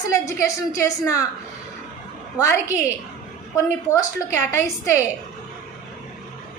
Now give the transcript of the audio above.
Education చేసిన వారికి కొన్ని పోస్టులు కేటాయిస్తే.